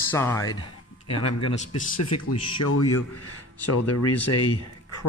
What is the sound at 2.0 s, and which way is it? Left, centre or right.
Speech, left.